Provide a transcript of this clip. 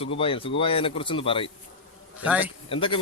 സുകുബായി അതിനെ കുറിച്ചൊന്ന് പറയും. ഹായ്. എന്തൊക്കെ?